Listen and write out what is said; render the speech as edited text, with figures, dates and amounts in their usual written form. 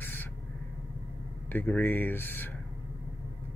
Degrees.